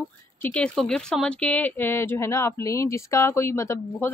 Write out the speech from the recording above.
ठीक है, इसको गिफ्ट समझ के जो है ना आप लें, जिसका कोई मतलब बहुत।